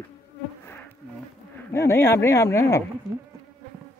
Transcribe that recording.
Não, nem abre, nem abre, nem abre.